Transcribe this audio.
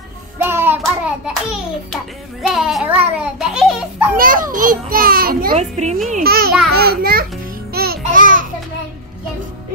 Am fost primii? Da.